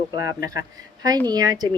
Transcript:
คลาภนะคะไพ่นี้จะมี